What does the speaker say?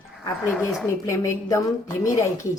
આપણી ગેસની ફ્લેમ એકદમ ધીમી રાખી.